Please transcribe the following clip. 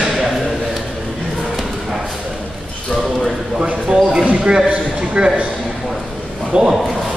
Push, pull, get your grips, get your grips. Pull them.